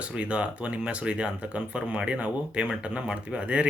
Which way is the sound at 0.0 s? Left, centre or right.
Right.